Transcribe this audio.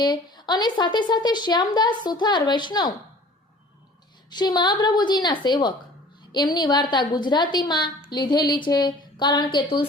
અને સાથે સાથે શ્યામદાસ સુથાર વૈષ્ણવ, શ્રી મહાપ્રભુજીના સેવક, એમની વાર્તા ગુજરાતીમાં લીધેલી છે, કારણ કે.